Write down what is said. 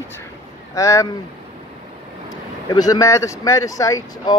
It was the murder site